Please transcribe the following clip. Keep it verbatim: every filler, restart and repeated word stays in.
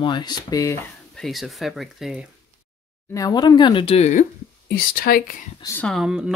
My spare piece of fabric there. Now what I'm going to do is take some